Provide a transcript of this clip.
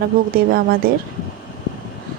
ভোগ দেবে আমাদের।